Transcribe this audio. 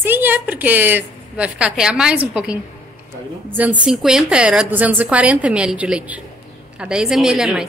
Sim, é, porque vai ficar até a mais um pouquinho. 250 era 240 ml de leite. A 10 ml a mais.